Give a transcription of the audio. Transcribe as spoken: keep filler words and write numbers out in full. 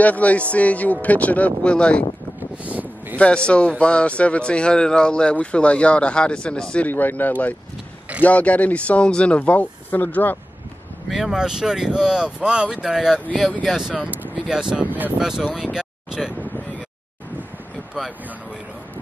Definitely seeing you pictured up with like Fesso, Von seventeen hundred and all that. We feel like y'all the hottest in the city right now. Like, y'all got any songs in the vault finna drop? Me and my shorty, uh, Von, we think I got, yeah, we got some, we got some. Me and Fesso, we ain't got check. We ain't got, it probably be on the way though.